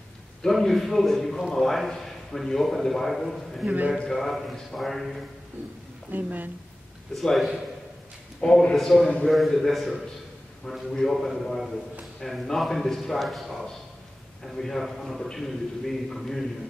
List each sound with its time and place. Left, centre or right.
0.5 s a man's voice: centre
3.6 s a man's voice: right
4.1 s a man's voice: centre
6.1 s a woman's voice: right
7.2 s a man's voice: centre
8.4 s a man's voice: left
8.7 s a man's voice: centre